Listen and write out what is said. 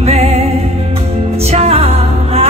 Me.